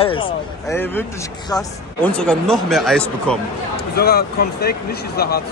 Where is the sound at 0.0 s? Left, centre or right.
Centre.